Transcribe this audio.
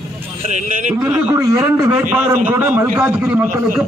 இங்க இருக்கக்கூடிய இரண்டு வேட்பாளரும் கூட மல்காஜ்கிரி மக்களுக்கு.